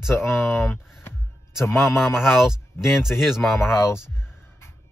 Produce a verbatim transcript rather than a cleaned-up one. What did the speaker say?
To um to my mama house, then to his mama house.